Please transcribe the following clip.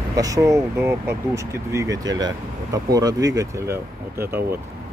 Дошел до подушки двигателя. Вот опора двигателя, вот это вот.